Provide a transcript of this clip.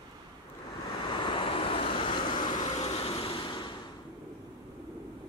(no speech)